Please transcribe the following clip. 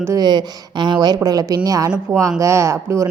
வந்து ஒயர் கூடைகளை பின்னி அனுப்புவாங்க. அப்படி ஒரு.